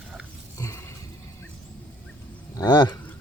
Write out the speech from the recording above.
Ah.